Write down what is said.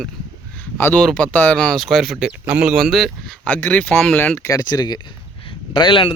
அது ஒரு 10,000 square feet நம்மளுக்கு வந்து agri farm land கிடச்சிருக்கு. Dry land.